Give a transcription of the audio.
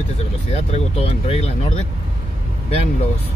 De velocidad, traigo todo en regla, en orden. Vean los